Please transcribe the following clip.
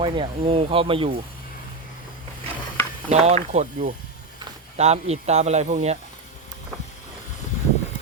ไว้เนี่ย งูเข้ามาอยู่ นอนขดอยู่ ตามอิฐตามอะไรพวกเนี้ย